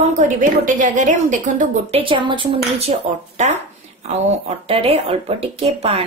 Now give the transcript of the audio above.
କଣ କରିବେ, ଗୋଟେ ଜାଗାରେ ମୁଁ ଦେଖନ୍ତୁ ଗୋଟେ ଚାମଚ ମୁଁ ନେଇଛି ଅଟା, ଆଉ ଅଟାରେ ଅଳ୍ପ ଟିକେ ପାଣି।